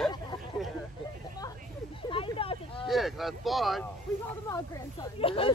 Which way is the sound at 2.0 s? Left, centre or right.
Centre.